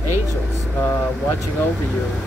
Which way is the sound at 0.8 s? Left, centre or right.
Left.